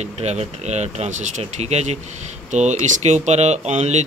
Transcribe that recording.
Driver transistor, ठीक है जी। तो इसके ऊपर ओनली।